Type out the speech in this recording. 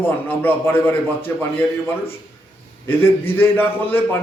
আমরা বারে বারে পাচ্ছে পানিহাটির মানুষ। এদের বিদেয় না করলে।